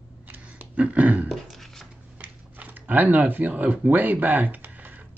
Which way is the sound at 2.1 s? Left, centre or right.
Right.